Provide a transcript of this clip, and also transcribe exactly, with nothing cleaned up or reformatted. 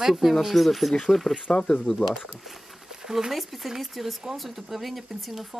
Наступні нас люди підійшли, представтесь, будь ласка. Головний спеціаліст юрисконсульт управління пенсійного фонду.